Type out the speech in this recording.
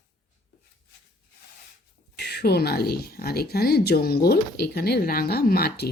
সোনালি, আর এখানে জঙ্গল, এখানে রাঙা মাটি।